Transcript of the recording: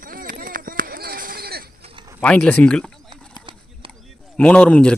பாயிண்டில் single. 3 over முடிஞ்சிருக்கு.